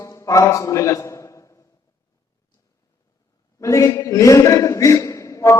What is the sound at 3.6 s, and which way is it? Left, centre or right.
A man's voice, left.